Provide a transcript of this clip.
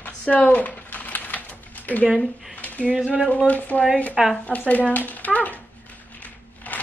So again, here's what it looks like. Upside down.